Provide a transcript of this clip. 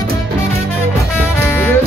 (no speech)